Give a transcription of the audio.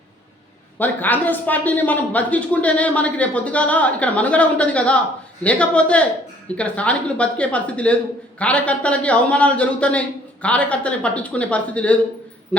మరి కాంగ్రెస్ పార్టీని మనం బతికించుకుంటేనే మనకి రేపు పొద్దుగాల ఇక్కడ మనుగడ ఉంటుంది కదా. లేకపోతే ఇక్కడ స్థానికులు బతికే పరిస్థితి లేదు. కార్యకర్తలకి అవమానాలు జరుగుతున్నాయి, కార్యకర్తలని పట్టించుకునే పరిస్థితి లేదు.